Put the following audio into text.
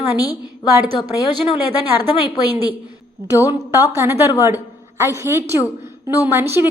అని వాడితో ప్రయోజనం లేదని అర్థమైపోయింది. Don't talk another word. I hate you. నువ్వు మనిషివి.